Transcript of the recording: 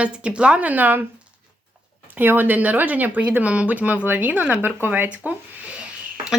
Нас такі плани на його день народження. Поїдемо, мабуть, ми в Лавіну на Берковецьку.